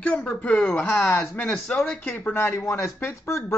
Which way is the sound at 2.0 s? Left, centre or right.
Left.